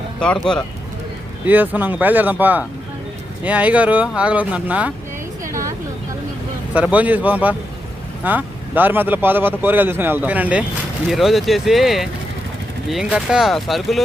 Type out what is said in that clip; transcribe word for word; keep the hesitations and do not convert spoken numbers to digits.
తోటకూర తీసేసుకున్నాం, బయలుదేరదాంపా. ఏ అయ్యగారు ఆకలి అవుతుంది అంటున్నా? సరే భోజనం చేసి పోదాంపా. ఆ? దారి మధ్యలో పోత పోత కూరగాయలు తీసుకుని వెళ్దాం. ఓకేనండి, ఈ రోజు వచ్చేసి బియ్యం కట్ట సరుకులు.